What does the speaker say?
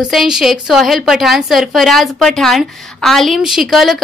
Hussain Shaikh, Sohail Pathan, Sarfaraz Pathan, Alim Shikal.